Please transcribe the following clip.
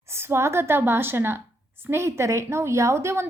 ಸ್ವಾಗತ ಭಾಷಣ. ಸ್ನೇಹಿತರೆ, ನಾವು ಯಾವುದೇ ಒಂದು.